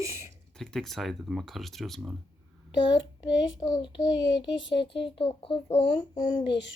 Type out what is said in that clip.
Tek tek say dedim, bak karıştırıyorsun öyle. 4, 5, 6, 7, 8, 9, 10, 11.